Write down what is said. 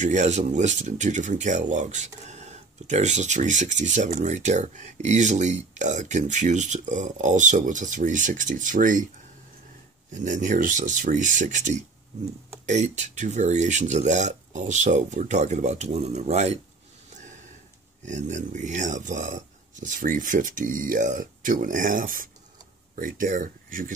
Has them listed in two different catalogs. But there's the 367 right there. Easily confused also with the 363. And then here's the 368, two variations of that. Also, we're talking about the one on the right. And then we have the 352 and a half right there. As you can